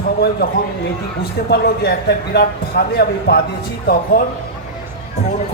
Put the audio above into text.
সময় যখন মেয়েটি বুঝতে পারলো যে একটা বিরাট ফাঁদে আমি পা দিয়েছি, তখন ফোন।